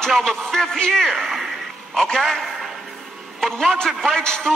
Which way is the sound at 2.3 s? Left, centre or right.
Centre.